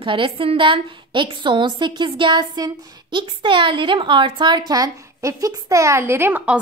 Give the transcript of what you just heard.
Karesinden eksi 18 gelsin. X değerlerim artarken fx değerlerim